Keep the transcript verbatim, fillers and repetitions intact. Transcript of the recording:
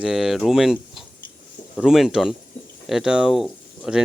যে রুমেন রুমেন্টন, এটাও।